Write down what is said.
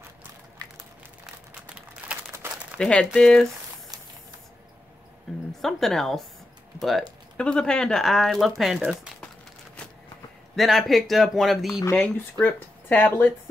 They had this, something else, but it was a panda. I love pandas. Then I picked up one of the manuscript tablets.